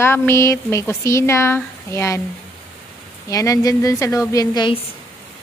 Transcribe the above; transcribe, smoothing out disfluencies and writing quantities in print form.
Gamit, may kusina. Ayan. Ayan, nandyan dun sa loob yan, guys.